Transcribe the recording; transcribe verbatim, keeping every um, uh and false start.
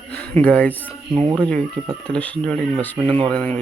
Guys, നൂറ് രൂപയ്ക്ക് പത്ത് ലക്ഷം രൂപയുടെ ഇൻവെസ്റ്റ്മെൻറ്റ് എന്ന് പറയുന്നത്.